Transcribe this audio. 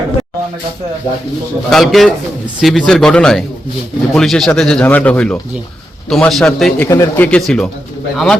কালকে সি বিচের ঘটনায় যে পুলিশের সাথে যে ঝামেলাটা হইলো, তোমার সাথে এখানের কে কে ছিল? আমার।